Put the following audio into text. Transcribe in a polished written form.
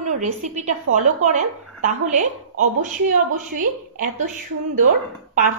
রেসিপিটা ফলো করেন তাহলে অবশ্যই অবশ্যই এত সুন্দর।